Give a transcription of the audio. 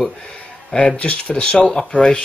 But just for the salt operation.